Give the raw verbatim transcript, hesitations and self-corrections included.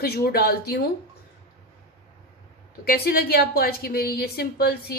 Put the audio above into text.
खजूर डालती हूँ। तो कैसी लगी आपको आज की मेरी ये सिंपल सी।